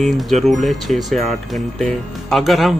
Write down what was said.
नींद जरूर लें, 6 से 8 घंटे। अगर हम